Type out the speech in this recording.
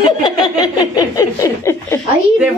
Ay,